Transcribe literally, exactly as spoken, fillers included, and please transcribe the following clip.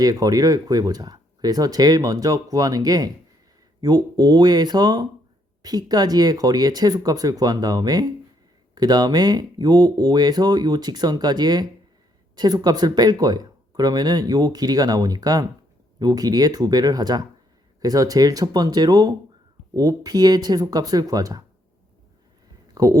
거리를 구해보자. 그래서 제일 먼저 구하는 게 요 O에서 P까지의 거리의 최소값을 구한 다음에 그 다음에 요 O에서 요 직선까지의 최소값을 뺄 거예요. 그러면은 요 길이가 나오니까 요 길이의 두 배를 하자. 그래서 제일 첫 번째로 오피의 최소값을 구하자. 그.